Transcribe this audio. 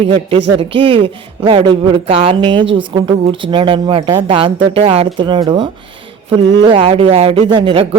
కట్టేసరికి వాడు ఇప్పుడు కార్నే చూసుకుంటూ కూర్చున్నాడు అనమాట. దాంతోటే ఆడుతున్నాడు. ఫుల్ ఆడి ఆడి దాన్ని.